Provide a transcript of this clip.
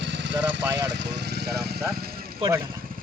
जरा पाय अडकळून बिचारा आमचा पडला.